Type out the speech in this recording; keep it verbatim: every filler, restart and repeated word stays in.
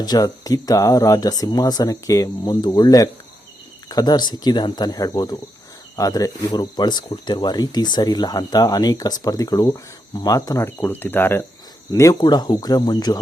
ರಾಜಾತೀತ ರಾಜ ಸಿಂಹಾಸನಕ್ಕೆ ಒಂದು ಒಳ್ಳೆಯ ಕದರ್ ಸಿಕ್ಕಿದೆ ಅಂತಾನೆ ಹೇಳ್ಬೋದು. ಆದರೆ ಇವರು ಬಳಸ್ಕೊಳ್ತಿರುವ ರೀತಿ ಸರಿಯಿಲ್ಲ ಅಂತ ಅನೇಕ ಸ್ಪರ್ಧಿಗಳು ಮಾತನಾಡಿಕೊಳ್ಳುತ್ತಿದ್ದಾರೆ. ನೀವು ಕೂಡ ಉಗ್ರಂ ಮಂಜು.